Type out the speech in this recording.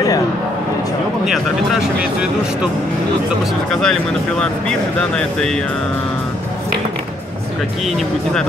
Нет, арбитраж имеется в виду, что, ну, допустим, заказали мы на фриланс-бирже, да, на этой какие-нибудь, не знаю,